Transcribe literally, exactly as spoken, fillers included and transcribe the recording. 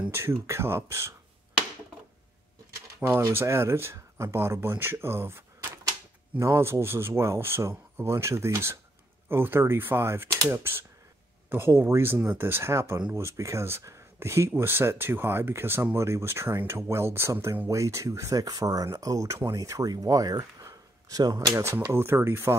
And two cups. While I was at it, I bought a bunch of nozzles as well, so a bunch of these oh thirty-five tips. The whole reason that this happened was because the heat was set too high because somebody was trying to weld something way too thick for an oh twenty-three wire. So I got some oh thirty-five.